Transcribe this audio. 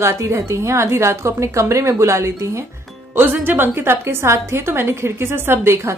लगाती रहती हैं, आधी रात को अपने कमरे में बुला लेती हैं। उस दिन जब अंकित आपके साथ थे तो मैंने खिड़की से सब देखा।